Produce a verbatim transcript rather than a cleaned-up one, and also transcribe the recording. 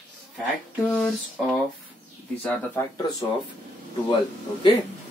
Factors of, these are the factors of twelve. Okay.